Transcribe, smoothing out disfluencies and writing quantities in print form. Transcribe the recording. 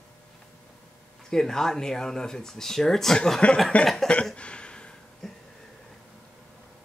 It's getting hot in here. I don't know if it's the shirts or...